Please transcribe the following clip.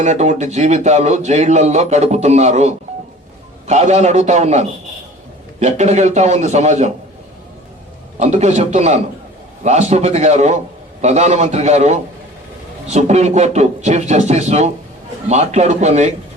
జీవితాలు జైళ్లలో గడుపుతున్నారు కాదా అని అడుగుతా ఉన్నాను. ఎక్కడికి వెళ్తా ఉంది సమాజం? అందుకే చెప్తున్నాను, రాష్ట్రపతి గారు, ప్రధానమంత్రి గారు, supreme court chief justice మాట్లాడుకొని.